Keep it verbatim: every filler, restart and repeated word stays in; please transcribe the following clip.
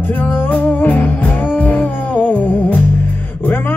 Pillow. Where my